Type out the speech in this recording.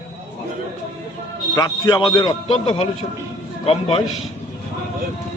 প্রার্থী আমাদের অত্যন্ত ভালো ছিল, কম বয়স।